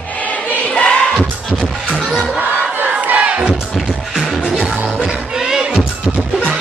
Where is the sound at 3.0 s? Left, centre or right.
Right.